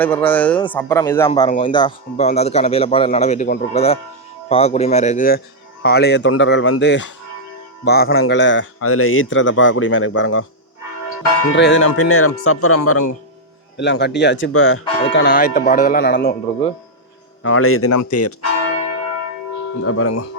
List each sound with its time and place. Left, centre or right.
0.0 s a man's voice: centre
17.4 s a man's voice: left
19.8 s a man's voice: left